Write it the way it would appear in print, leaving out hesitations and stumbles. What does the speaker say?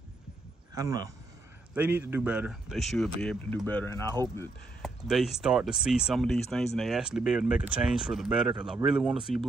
I don't know. They need to do better. They should be able to do better. And I hope that they start to see some of these things and they actually be able to make a change for the better, because I really want to see Blue.